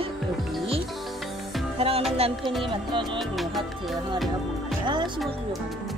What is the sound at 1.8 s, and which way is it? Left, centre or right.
Music, right.